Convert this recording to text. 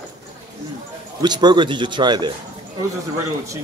Which burger did you try there? It was just a regular cheese.